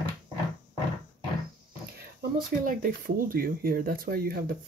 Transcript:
I almost feel like they fooled you here. That's why you have the